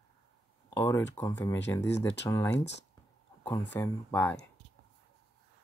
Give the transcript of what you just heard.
Alright, confirmation. This is the trend lines. Confirm buy.